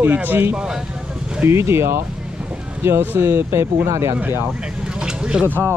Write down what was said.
里脊、鱼柳，就是背部那两条，这个超。